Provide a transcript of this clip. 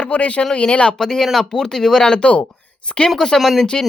కార్పొరేషన్లు ఈ నెల 15న పూర్తి వివరాలతో స్కీమ్కు సంబంధించి.